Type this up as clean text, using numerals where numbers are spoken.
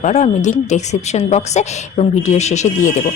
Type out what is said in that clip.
পারো। আমি link description বক্সে এবং ভিডিও শেষে দিয়ে দেবো।